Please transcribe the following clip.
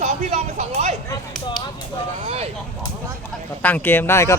ก็ตั้งเกมได้ก็